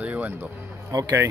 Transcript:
Digo en dos. Ok.